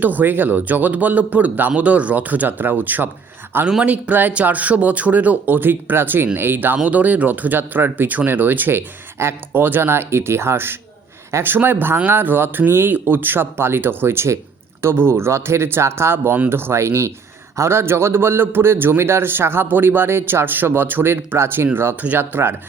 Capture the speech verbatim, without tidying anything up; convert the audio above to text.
হয়ে গেল জগৎবল্লভপুর দামোদর রথযাত্রা উৎসব। আনুমানিক প্রায় চারশো বছরেরও অধিক প্রাচীন এই দামোদরের রথযাত্রার পিছনে রয়েছে এক অজানা ইতিহাস। একসময় ভাঙা রথ নিয়েই উৎসব পালিত হয়েছে, তবু রথের চাকা বন্ধ হয়নি। হাওড়ার জগৎবল্লভপুরের জমিদার সাহা পরিবারের চারশো বছরের প্রাচীন রথযাত্রার।